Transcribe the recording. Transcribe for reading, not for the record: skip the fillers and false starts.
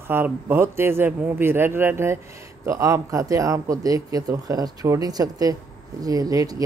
बुखार बहुत तेज़ है, मुंह भी रेड रेड है। तो आम खाते हैं, आम को देख के तो खैर छोड़ नहीं सकते। ये लेट गया।